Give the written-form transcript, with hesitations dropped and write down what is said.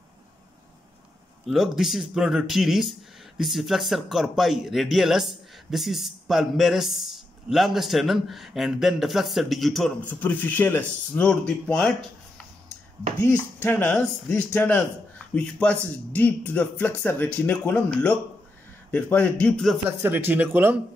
Look, this is pronator teres, this is flexor carpi radialis, this is palmaris longus tendon, and then the flexor digitorum superficialis. Note the point. These tendons which passes deep to the flexor retinaculum, look, that passes deep to the flexor retinaculum.